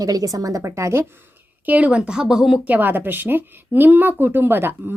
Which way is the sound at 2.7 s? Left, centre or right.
Right.